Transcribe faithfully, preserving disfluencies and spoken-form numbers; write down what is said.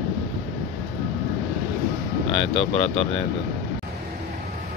Nah, itu operatornya itu.